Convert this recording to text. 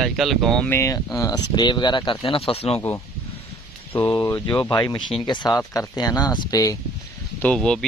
आजकल गांव में स्प्रे वगैरह करते हैं ना फसलों को, तो जो भाई मशीन के साथ करते हैं ना स्प्रे, तो वो भी।